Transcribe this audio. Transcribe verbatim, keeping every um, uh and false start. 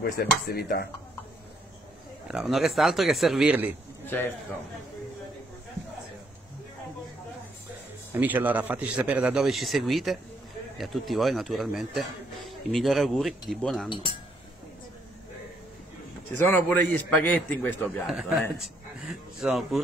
Queste festività. Allora, non resta altro che servirli. Certo. Amici, allora fateci sapere da dove ci seguite e a tutti voi naturalmente i migliori auguri di buon anno. Ci sono pure gli spaghetti in questo piatto, eh. Ci sono pure.